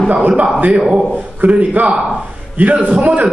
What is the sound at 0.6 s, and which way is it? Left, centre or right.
A man's voice, right.